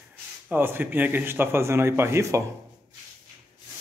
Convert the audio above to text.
Ó, as pipinhas que a gente tá fazendo aí pra rifa, ó.